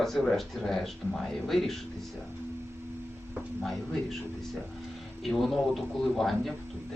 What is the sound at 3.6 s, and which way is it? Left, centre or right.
Speech, centre.